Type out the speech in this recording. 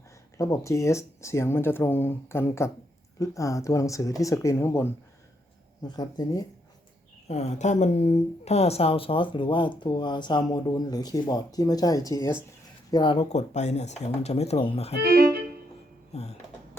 ระบบ GS เสียงมันจะตรงกันกับ ตัวหนังสือที่สกรีนข้างบน นะครับ ทีนี้ ถ้า Sound Source หรือว่าตัว Sound Module หรือคีย์บอร์ดที่ไม่ใช่ GS เวลาเรากดไปเนี่ยเสียงมันจะไม่ตรงนะครับ